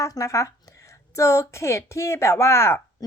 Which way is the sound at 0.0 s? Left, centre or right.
Left.